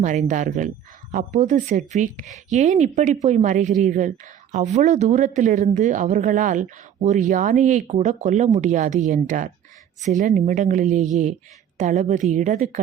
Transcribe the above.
மறைந்தார்கள். அப்போது செட்விக், ஏன் இப்படி போய் மறைகிறீர்கள்? அவ்வளவு தூரத்திலிருந்து அவர்களால் ஒரு யானையை கூட கொல்ல முடியாது என்றார். சில நிமிடங்களிலேயே தளபதி இடது